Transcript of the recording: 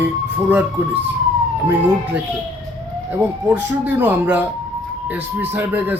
Forward করেছি, আমি note লিখে। এবং পরশু দিনও আমরা এসপি সাহেবের কাছে।